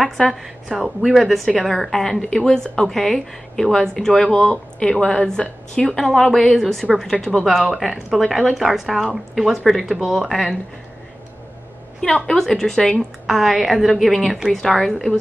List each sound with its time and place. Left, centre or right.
0.3 s a woman's voice: centre; by 5.9 s left
5.9 s a woman's voice: centre
7.3 s speech: centre
12.3 s a woman's voice: centre
13.3 s speech: centre